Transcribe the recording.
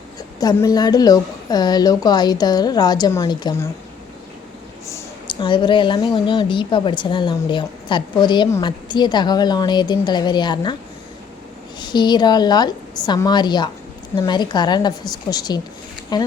Tamil Nadu logo ஆயுக்தர் Rajamanickam. அதுக்கப்புறம் எல்லாமே கொஞ்சம் டீப்பாக படித்தா தான் எழுத முடியும். தற்போதைய மத்திய தகவல் ஆணையத்தின் தலைவர் யாருன்னா ஹீராலால் சமாரியா. இந்த மாதிரி current affairs question. ஏன்னா.